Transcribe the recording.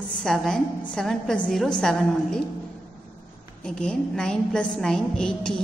7, 7 plus 0, 7 only. Again 9 plus 9, 18.